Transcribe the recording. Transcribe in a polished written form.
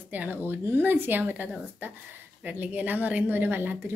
അവസ്ഥയാണ്, ഒന്നും ചെയ്യാൻ പറ്റാത്ത അവസ്ഥ. വെള്ളരിക്കേന എന്ന് പറയുന്ന ഒരു വല്ലാത്തൊരു.